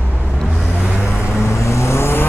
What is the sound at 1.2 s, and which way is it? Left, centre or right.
Vehicle, left.